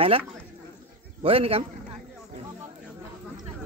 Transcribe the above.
माइला भयो नि काम।